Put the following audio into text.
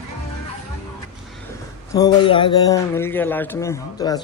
तो भाई आ गए हैं, मिल गया लास्ट में। तो।